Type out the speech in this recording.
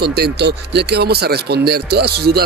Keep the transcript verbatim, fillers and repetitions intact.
Contento, ya que vamos a responder todas sus dudas.